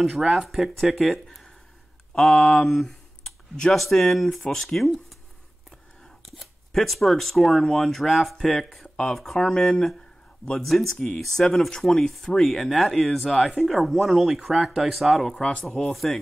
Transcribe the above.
Draft pick ticket. Justin Foscue. Pittsburgh scoring one. Draft pick of Carmen Mlodzinski, 7 of 23. And that is, I think, our one and only cracked ice auto across the whole thing.